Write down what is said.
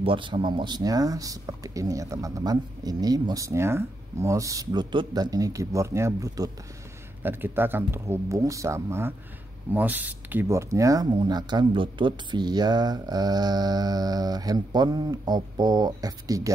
Keyboard sama mouse-nya seperti ini ya teman-teman. Ini mouse-nya, mouse Bluetooth, dan ini keyboardnya Bluetooth. Dan kita akan terhubung sama mouse keyboardnya menggunakan Bluetooth via handphone Oppo F3.